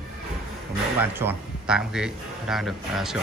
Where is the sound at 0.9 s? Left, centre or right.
Centre.